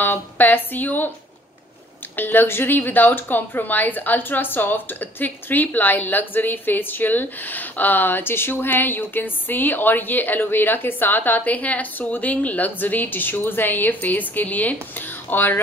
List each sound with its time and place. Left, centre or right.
0.0 s a woman's voice: left
2.1 s a woman's voice: left